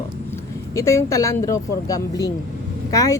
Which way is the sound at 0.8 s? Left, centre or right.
Centre.